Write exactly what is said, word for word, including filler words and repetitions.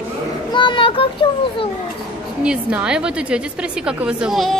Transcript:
Мама, а как его зовут? Не знаю, вот у тети спроси, как его зовут.